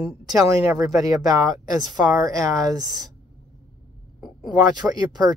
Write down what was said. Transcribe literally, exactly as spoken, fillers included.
Telling everybody about as far as watch what you purchase.